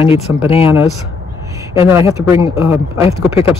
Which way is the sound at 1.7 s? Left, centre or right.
Centre.